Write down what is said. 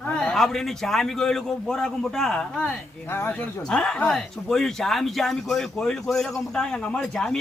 அப்படின்னு சாமி கோயிலுக்கு போறா கும்பிட்டா. சொல்லு சொல்லு. போய் சாமி சாமி கோயில் கோயில் கோயில கும்பிட்டா எங்க அம்மால சாமி.